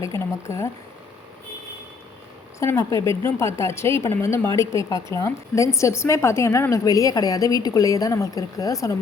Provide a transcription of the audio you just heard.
கிடைக்கும் நமக்கு. ஸோ நம்ம இப்போ பெட்ரூம் பார்த்தாச்சு. இப்போ நம்ம வந்து மாடிக்கு போய் பார்க்கலாம். தென் ஸ்டெப்ஸுமே பார்த்தீங்கன்னா நம்மளுக்கு வெளியே கிடையாது, வீட்டுக்குள்ளேயே தான் நமக்கு இருக்குது. ஸோ.